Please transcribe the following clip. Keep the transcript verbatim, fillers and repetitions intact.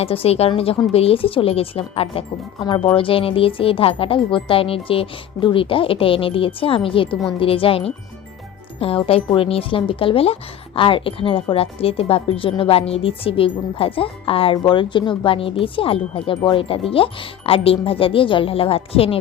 তো সেই কারণে যখন বেরিয়েছি চলে গেছিলাম। আর দেখো আমার বড় যা এনে দিয়েছে এই ধাকাটা, বিপত্তারিণীর যে ডুরিটা, এটা এনে দিয়েছে। আমি যেহেতু মন্দিরে যাইনি, ওটাই পরে নিয়েছিলাম বিকালবেলা। আর এখানে দেখো রাত্রিতে বাপির জন্য বানিয়ে দিচ্ছি বেগুন ভাজা, আর বরের জন্য বানিয়ে দিয়েছি আলু ভাজা। বর এটা দিয়ে আর ডিম ভাজা দিয়ে জল ঢালা ভাত খেয়ে নেবে।